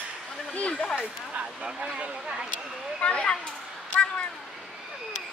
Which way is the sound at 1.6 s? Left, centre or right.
Right.